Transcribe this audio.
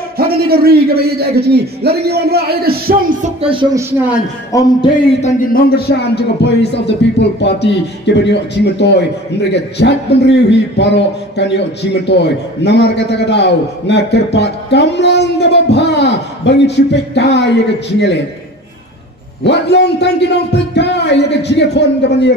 Hagani ka ri ka ba ye ka jingi laringi wan ra ka shong suk ka shong shngan om dei tang ki nong ka shan ka Voice of the People Party ke ba nyo jingtoy ndre ka jat ban riu hi paro kan yo jingtoy namar kata ka dau nga kerpat kamlang ka ba bha bangin supek ka ye ka jingele wat long tang ki nong pek ka ye ka jinge khon ka bangi.